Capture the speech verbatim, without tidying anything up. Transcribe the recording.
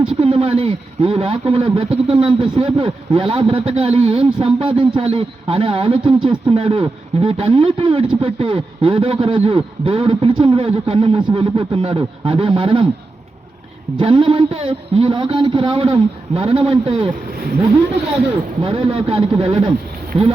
ఉంచుకుందామని ఈ లోకంలో బ్రతుకుతున్నంతసేపు ఎలా బ్రతకాలి, ఏం సంపాదించాలి అనే ఆలోచన చేస్తున్నాడు. వీటన్నిటిని విడిచిపెట్టి ఏదో ఒక రోజు దేవుడు పిలిచిన రోజు కన్ను మూసి వెళ్ళిపోతున్నాడు. అదే మరణం. జన్మం అంటే ఈ లోకానికి రావడం, మరణం అంటే ముగింపు కాదు, మరో లోకానికి వెళ్ళడం. ఈ.